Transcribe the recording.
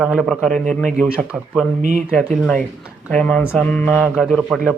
चांगल्या प्रकारे निर्णय घेऊ शकतात. पण मी त्यातील नाही. काही माणसांना गादीवर पडल्या.